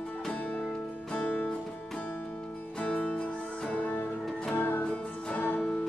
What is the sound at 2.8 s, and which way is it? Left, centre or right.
Music, left.